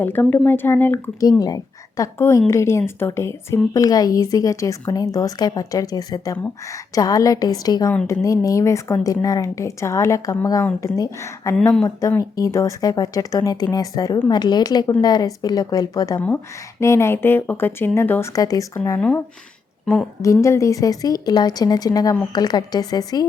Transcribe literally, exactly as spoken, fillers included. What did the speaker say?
Welcome to my channel Cooking Life. తక్కువ ingredients తోటి సింపుల్గా ఈజీగా చేసుకుని దోసకాయ పచ్చడి చేసేద్దాము. చాలా టేస్టీగా ఉంటుంది. నెయ్యి వేసుకొని తిన్నారంటే చాలా కమ్మగా ఉంటుంది. అన్నం మొత్తం ఈ దోసకాయ పచ్చడితోనే తినేస్తారు. మరి లేట్ లేకుండా రెసిపీలోకి వెళ్ళిపోదాము. నేనైతే ఒక చిన్న దోసకాయ తీసుకున్నాను. గింజలు తీసేసి ఇలా చిన్న చిన్నగా ముక్కలు కట్ చేసేసి.